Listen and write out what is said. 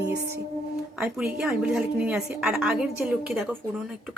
নিয়ে এসেছি। আমি পুরী গিয়ে আমি বলি তাহলে কিনে নিয়ে আসি। আর আগের যে লক্ষ্মী দেখো পুরোনো একটু।